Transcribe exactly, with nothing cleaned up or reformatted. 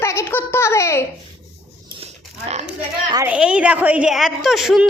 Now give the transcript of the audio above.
Packet করতে হবে। আর এই দেখো, এই যে এত সুন্দর।